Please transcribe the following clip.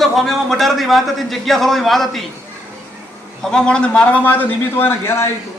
ખોમિયામાં મર્ડરની વાત હતી, જગ્યા છોડવાની વાત હતી. હવા માણસને મારવામાં આવે તો નિમિત્ત હોય, એના ઘેર આવી હતું.